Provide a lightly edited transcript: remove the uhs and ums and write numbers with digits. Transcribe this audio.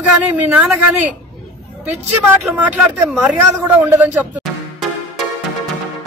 కానీ మీ నాన్న కానీ పిచ్చి మాటలు మాట్లాడితే మర్యాద కూడా ఉండదని చెప్తున్నా.